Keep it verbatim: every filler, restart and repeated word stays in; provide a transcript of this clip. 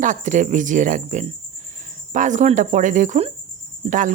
রাত্রে ভিজিয়ে রাখবেন। পাঁচ ঘন্টা পরে দেখুন ডাল।